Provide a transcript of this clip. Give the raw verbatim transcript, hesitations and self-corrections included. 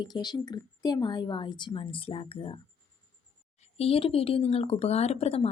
Notification കൃത്യമായി വായിച്ച് മനസ്സിലാക്കുക. ഈ ഒരു വീഡിയോ നിങ്ങൾക്ക് ഉപകാരപ്രദമായി.